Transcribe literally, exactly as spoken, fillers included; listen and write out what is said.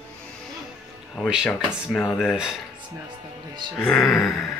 I wish y'all could smell this. It smells delicious.